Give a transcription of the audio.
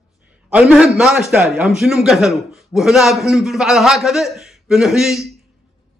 المهم ما نشتري، اهم شيء انهم قتلوه، وحنا بنفعل هكذا بنحيي.